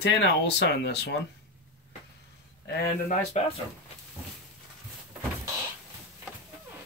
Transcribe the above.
Antenna also in this one. And a nice bathroom.